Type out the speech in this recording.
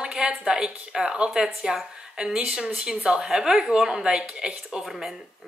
Dat ik altijd, ja, een niche misschien zal hebben. Gewoon omdat ik echt over mijn